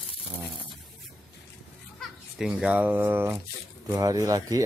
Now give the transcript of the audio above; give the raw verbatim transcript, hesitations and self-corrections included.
Nah, tinggal dua hari lagi.